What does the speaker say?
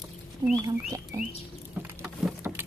Cái này không chạy.